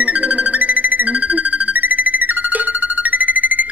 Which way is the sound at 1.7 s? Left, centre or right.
Right.